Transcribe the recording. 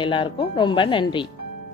எல்லாருக்கும் ரொம்ப நன்றி.